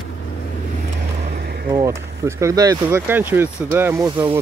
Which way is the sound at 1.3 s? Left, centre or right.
Right.